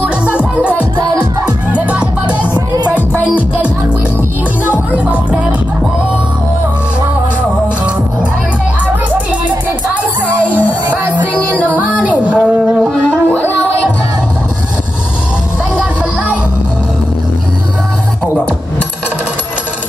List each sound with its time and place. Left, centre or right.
1.4 s music: centre
2.5 s music: right
4.6 s music: centre
7.6 s music: centre
10.2 s music: centre
10.9 s music: right